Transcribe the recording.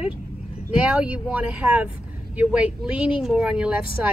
Now you want to have your weight leaning more on your left side.